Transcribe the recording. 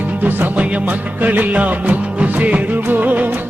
இந்து சமய மக்கள் எல்லாம் ஒன்று சேருவோம்.